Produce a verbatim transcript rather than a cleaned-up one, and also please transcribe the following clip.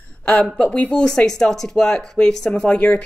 Um, but we've also started work with some of our European